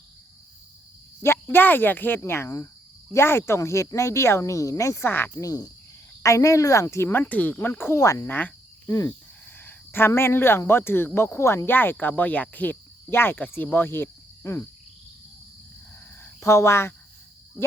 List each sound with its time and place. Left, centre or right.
1.2 s speech: left
5.0 s speech: left
5.4 s frog: left
6.2 s speech: left
7.9 s frog: left
8.3 s cricket: left
9.6 s speech: left
16.2 s speech: left